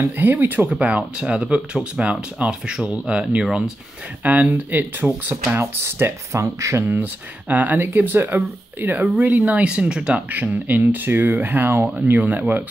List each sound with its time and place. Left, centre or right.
0.0 s speech: right
0.7 s speech: right
4.2 s speech: right
6.3 s speech: right
6.9 s speech: right
10.3 s speech: right